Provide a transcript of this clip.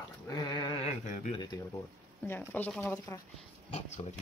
Dan ga je buren irriteren met horen. Ja, op alles ophangen wat ik vraag.